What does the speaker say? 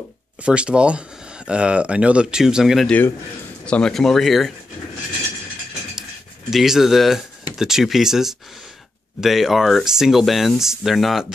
First of all, I know the tubes I'm going to do, so I'm going to come over here. These are the two pieces. They are single bends. They're not